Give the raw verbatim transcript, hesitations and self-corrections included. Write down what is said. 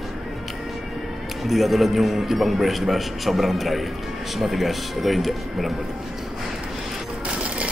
Hindi katulad yung ibang breast, di ba? Sobrang dry. Mas matigas. Ito hindi. Malambot.